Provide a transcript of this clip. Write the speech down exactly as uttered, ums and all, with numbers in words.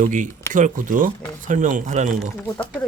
여기 큐알 코드 네. 설명하라는 거. 이거 딱 들어.